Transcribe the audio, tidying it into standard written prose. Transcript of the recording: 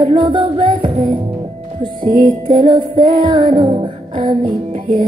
Dos veces, pusiste el océano a mis pies.